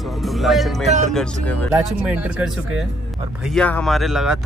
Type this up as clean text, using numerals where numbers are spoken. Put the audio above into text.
तो हम लोग लाचुंग में एंटर कर चुके हैं, लाचुंग में एंटर कर चुके हैं। और भैया हमारे लगातार।